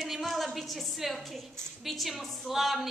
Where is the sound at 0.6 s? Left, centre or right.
Centre.